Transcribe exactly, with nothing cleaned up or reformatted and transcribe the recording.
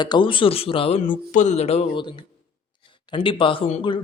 கௌசர் சூறாவை முப்பது தடவை ஓதுங்க. கண்டிப்பாக உங்களுடைய.